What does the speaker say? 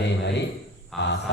మరి.